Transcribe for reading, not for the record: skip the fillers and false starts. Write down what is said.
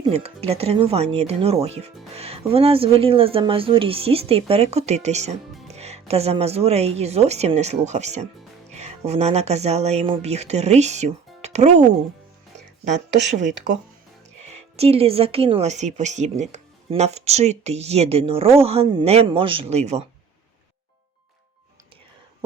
Для тренування єдинорогів, вона звеліла Замазурі сісти і перекотитися. Та Замазура її зовсім не слухався. Вона наказала йому бігти риссю, тпру, надто швидко. Тіллі закинула свій посібник. Навчити єдинорога неможливо.